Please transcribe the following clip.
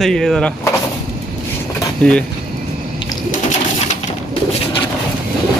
ये ज़रा ये।